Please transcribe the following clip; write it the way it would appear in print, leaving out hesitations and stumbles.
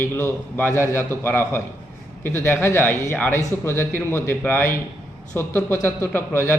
এগুলো বাজারজাত করা হয়। কিন্তু দেখা যায় যে 250 প্রজাতির মধ্যে প্রায় 70-75টা প্রজাতি।